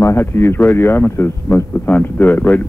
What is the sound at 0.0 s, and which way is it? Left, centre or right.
A man's voice, left.